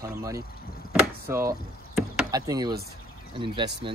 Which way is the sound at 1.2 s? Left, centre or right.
Centre.